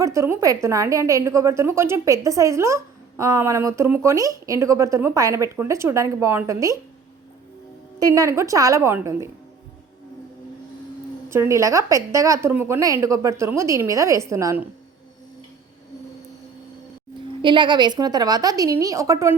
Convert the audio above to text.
తురుము పెడుతున్నా అండి. అంటే ఎండు కొబ్బరి తురుము కొంచెం పెద్ద సైజులో మనము తురుముకొని ఎండు కొబ్బరి తురుము పైన పెట్టుకుంటే చూడడానికి బాగుంటుంది, తినడానికి కూడా చాలా బాగుంటుంది. చూడండి, ఇలాగా పెద్దగా తురుముకున్న ఎండు కొబ్బరి తురుము దీని మీద వేస్తున్నాను. ఇలాగా వేసుకున్న తర్వాత దీనిని ఒక